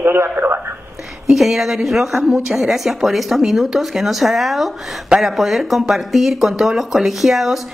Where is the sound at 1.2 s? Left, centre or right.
Centre.